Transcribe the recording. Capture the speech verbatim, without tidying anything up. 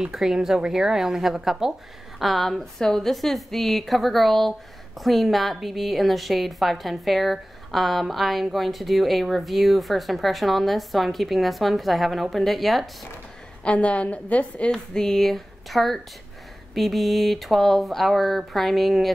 Creams over here. I only have a couple. Um, so this is the CoverGirl Clean Matte B B in the shade five ten Fair. Um, I'm going to do a review first impression on this, so I'm keeping this one because I haven't opened it yet. And then this is the Tarte B B twelve hour Priming.